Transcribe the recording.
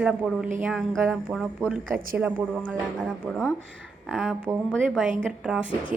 எல்லாம் போடுவோம் இல்லையா, அங்கே தான் போனோம். பொருட்காட்சியெல்லாம் போடுவாங்கள்ல, அங்கே தான் போனோம். போகும்போதே பயங்கர டிராஃபிக்கு.